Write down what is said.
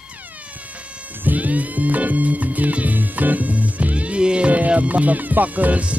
Yeah, motherfuckers.